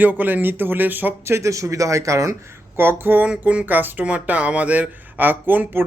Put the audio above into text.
Video কলে নিতে হলে সবচাইতে সুবিধা হয়, কারণ কখন কোন কাস্টমারটা আমাদের কোন।